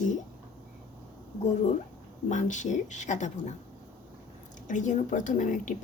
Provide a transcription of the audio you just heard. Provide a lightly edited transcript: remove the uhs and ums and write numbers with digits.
গরুর মাংসের সাদা ভুনা। এই জন্য প্রথমে আমি একটি